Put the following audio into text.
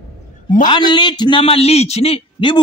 An lit na malich ni.